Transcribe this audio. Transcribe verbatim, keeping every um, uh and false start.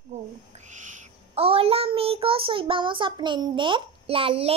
Go. Hola amigos, hoy vamos a aprender la letra.